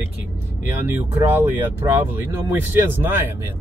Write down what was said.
И они украли и отправили. Но мы все знаем это.